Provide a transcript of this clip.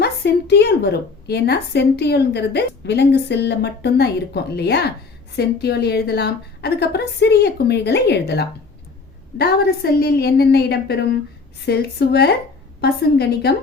Centriole வரும். ஏன்னா சென்ட்ரியோல்ங்கிறது விலங்கு செல்ல மட்டும்தான் இருக்கும் இல்லையா? சென்ட்ரியோல் எழுதலாம். அதுக்கப்புறம் சிறிய குமிழ்களை எழுதலாம். தாவர செல்லில் என்னென்ன இடம்பெறும்? செல் சுவர், பசுங்கணிகம்.